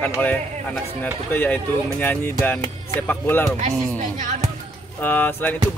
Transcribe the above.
Oleh anak Seminari Tuke yaitu menyanyi dan sepak bola, Romo. Selain itu.